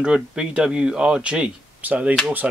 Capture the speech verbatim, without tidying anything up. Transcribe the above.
B W R G. So these also